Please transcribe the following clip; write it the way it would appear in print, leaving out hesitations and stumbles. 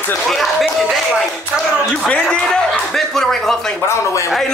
To the plate. I been did that. Like, you been did that? Been put a ring on her finger, but I don't know where. Hey,